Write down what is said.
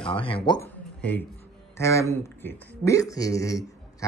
Ở Hàn Quốc thì theo em biết thì.